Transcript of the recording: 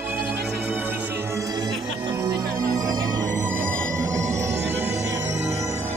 Sí.